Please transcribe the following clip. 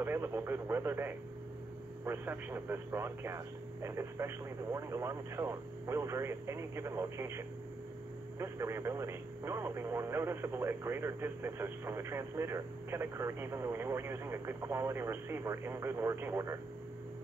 Available good weather day. Reception of this broadcast, and especially the warning alarm tone, will vary at any given location. This variability, normally more noticeable at greater distances from the transmitter, can occur even though you are using a good quality receiver in good working order.